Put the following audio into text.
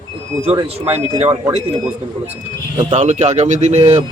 এই পুজোর এই সময় মিটে যাওয়ার পরেই তিনি বসবেন বলেছেন। তাহলে কি আগামী দিনে?